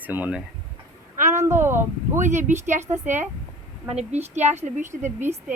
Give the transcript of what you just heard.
মনে? আনন্দ, ওই যে বৃষ্টি আসতেছে, মানে বৃষ্টি আসলে বৃষ্টিতে ভিজতে।